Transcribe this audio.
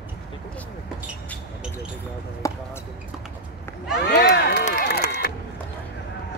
मतलब जैसे क्लास में कहाँ तुम।